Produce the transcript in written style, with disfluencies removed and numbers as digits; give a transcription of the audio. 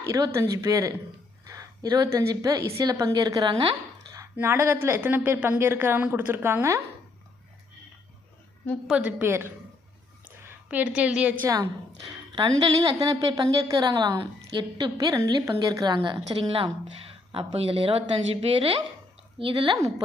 25 பேர். 25 பேர் இசையில் பங்கேற்கிறாங்க. நாடகத்தில் எத்தனை பேர் பங்கேற்கிறாங்கன்னு கொடுத்துருக்காங்க? 30 பேர். இப்போ எடுத்து எழுதியாச்சா? ரெண்டுலேயும் எத்தனை பேர் பங்கேற்கிறாங்களாம்? 8 பேர் ரெண்டுலேயும் பங்கேற்கிறாங்க. சரிங்களா? அப்போ இதில் 25 பேர், இதில் 30.